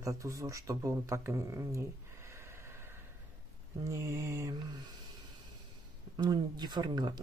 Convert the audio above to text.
Этот узор, чтобы он так не деформировал.